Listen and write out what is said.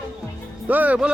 এই বলে।